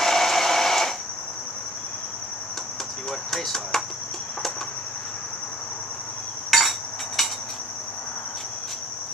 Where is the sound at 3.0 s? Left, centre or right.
Centre.